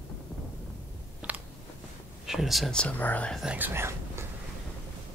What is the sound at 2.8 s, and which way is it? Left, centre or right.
Speech, centre.